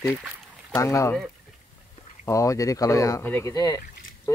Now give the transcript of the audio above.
Tanggal. Oh, jadi kalau yang kita.